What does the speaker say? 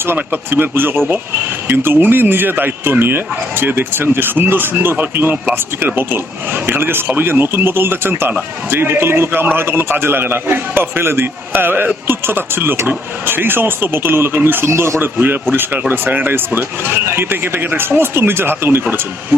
একটা থিমের পুজো করব, কিন্তু উনি নিজে দায়িত্ব নিয়ে যে দেখছেন যে সুন্দর সুন্দরভাবে কি কোনো প্লাস্টিকের বোতল, এখানে যে সবই যে নতুন বোতল দেখছেন তা না, যেই বোতলগুলোকে আমরা হয়তো কোনো কাজে লাগে না বা ফেলে দিই, হ্যাঁ, তুচ্ছ তাচ্ছিল্য করি, সেই সমস্ত বোতলগুলোকে উনি সুন্দর করে ধুয়ে পরিষ্কার করে স্যানিটাইজ করে কেটে কেটে কেটে সমস্ত নিজের হাতে উনি করেছেন।